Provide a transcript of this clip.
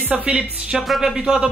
Philips ci ha proprio abituato.